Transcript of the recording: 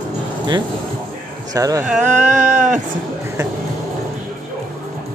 Hı? Server.